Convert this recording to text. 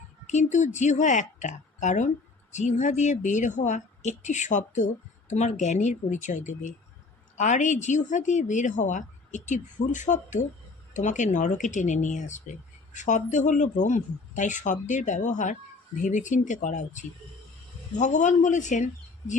কিন্তু জিহ্বা একটা, কারণ জিহ্বা দিয়ে বের হওয়া একটি শব্দ তোমার জ্ঞানের পরিচয় দেবে, আর এই জিহ্বা দিয়ে বের হওয়া একটি ভুল শব্দ তোমাকে নরকে টেনে নিয়ে আসবে। শব্দ হলো ব্রহ্ম, তাই শব্দের ব্যবহার ভেবেচিন্তে করা উচিত। ভগবান বলেছেন,